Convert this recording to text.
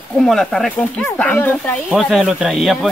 Como la está reconquistando. José se lo traía, pues.